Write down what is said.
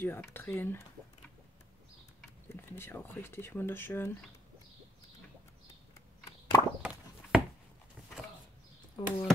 Abdrehen. Den finde ich auch richtig wunderschön. Und